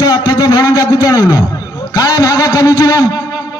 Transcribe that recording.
ଅଥଚ ଭଣଜାକୁ ଜଣଉନ, କାଳେ ଭାଗ କମିଯିବ।